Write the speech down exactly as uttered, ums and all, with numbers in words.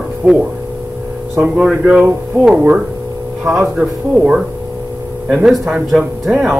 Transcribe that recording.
Four. So I'm going to go forward, positive four, and this time jump down.